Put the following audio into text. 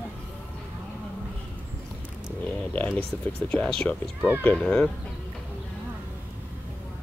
Yeah, Dad needs to fix the trash truck. It's broken, huh?